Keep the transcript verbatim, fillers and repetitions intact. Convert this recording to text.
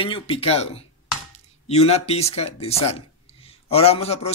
Picado y una pizca de sal. Ahora vamos a proceder.